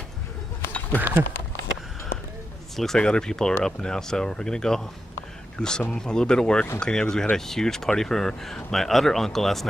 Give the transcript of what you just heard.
It looks like other people are up now, so we're gonna go do a little bit of work and cleaning up because we had a huge party for my other uncle last night.